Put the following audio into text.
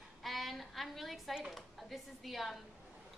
And I'm really excited. This is the